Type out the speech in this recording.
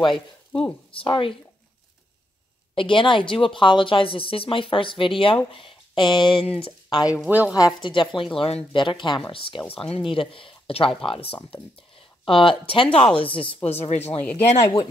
Ooh, sorry. Again, I do apologize. This is my first video, and I will have to definitely learn better camera skills. I'm going to need a tripod or something. $10 this was originally. Again, I wouldn't